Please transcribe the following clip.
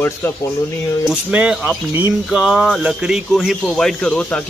Birds का colony है, उसमें आप नीम का लकड़ी को ही प्रोवाइड करो ताकि।